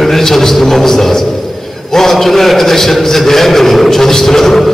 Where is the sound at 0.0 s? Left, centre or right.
Centre.